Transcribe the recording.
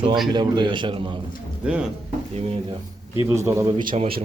Şu an bile burada yaşarım abi. Değil mi? Yemin ediyorum. Bir buzdolabı, bir çamaşır.